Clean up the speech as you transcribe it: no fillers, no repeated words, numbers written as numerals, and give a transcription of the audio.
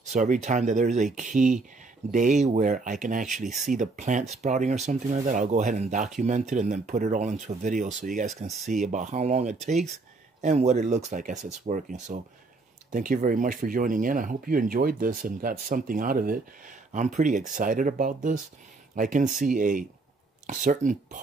So every time that there's a key day where I can actually see the plant sprouting or something like that, I'll go ahead and document it and then put it all into a video so you guys can see about how long it takes and what it looks like as it's working. So thank you very much for joining in. I hope you enjoyed this and got something out of it. I'm pretty excited about this. I can see a certain